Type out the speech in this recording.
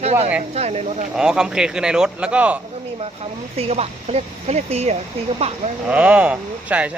หรือว่าไง ใช่ในรถอะ อ๋อค้ำเคคือในรถแล้วก็ แล้วก็มีมาค้ำตีกระบะเขาเรียกตีเหรอตีกระบะไหม อ๋อใช่ใช่